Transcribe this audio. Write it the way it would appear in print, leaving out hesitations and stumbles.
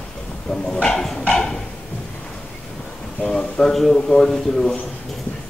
Там о вашем личном. Также руководителю.